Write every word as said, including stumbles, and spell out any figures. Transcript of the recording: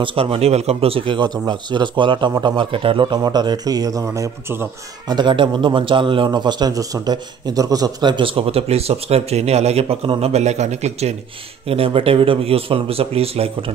నమస్కారం అండి, welcome to C K Gowtham Vlogs. ఈరోజు కోలార్ టమాటా మార్కెట్ యార్డ్లో టమాటా రేట్లు ఏ విధంగా ఉన్నాయో ఇప్పుడు చూద్దాం. అంతకంటే ముందు మన ఛానల్లో ఉన్న ఫస్ట్ టైం చూస్తుంటే ఇంతవరకు సబ్స్క్రైబ్ చేసుకోకపోతే ప్లీజ్ సబ్స్క్రైబ్ చేయండి. అలాగే పక్కన ఉన్న బెల్ ఐకాన్ని క్లిక్ చేయండి. ఇక నేను పెట్టే వీడియో మీకు యూస్ఫుల్ అనిపిస్తే ప్లీజ్ లైక్ కొట్టండి.